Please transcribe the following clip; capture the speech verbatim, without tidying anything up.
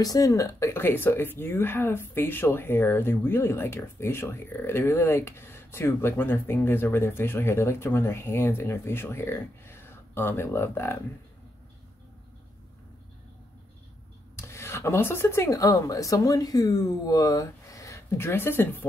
Person, okay, so if you have facial hair, they really like your facial hair. They really like to like run their fingers over their facial hair. They like to run their hands in your facial hair. Um, I love that. I'm also sensing um someone who uh, dresses in